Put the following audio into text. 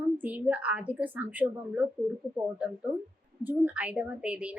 తీవ్ర ఆర్థిక సంక్షోభంలో కూరుకుపోవడంతో జూన్ 5వ తేదీన.